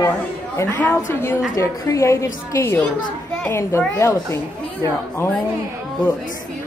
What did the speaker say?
And how to use their creative skills in developing their own books.